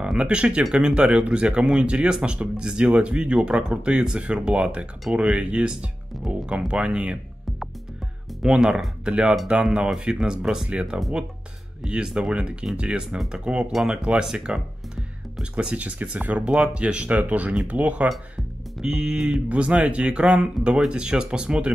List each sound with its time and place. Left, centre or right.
0.2 s speech: centre
8.5 s speech: centre
18.8 s speech: centre
19.5 s speech: right
20.2 s speech: centre
20.9 s speech: centre